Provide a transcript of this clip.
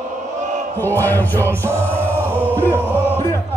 Wołają wciąż.